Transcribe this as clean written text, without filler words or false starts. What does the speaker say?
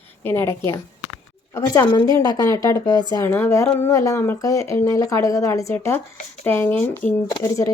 ഇങ്ങനെ ഇടയ്ക്ക്. അപ്പോൾ ചമ്മന്തി ഉണ്ടാക്കാനായിട്ട് അടുപ്പ് വെച്ചാണ്. വേറെ ഒന്നുമല്ല, നമുക്ക് എണ്ണയിൽ കടുക് താളിച്ചിട്ട് തേങ്ങയും ഒരു ചെറിയ.